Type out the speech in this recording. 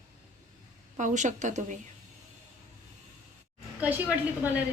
पाहू शकता तुम्ही. कशी वाटली तुम्हाला?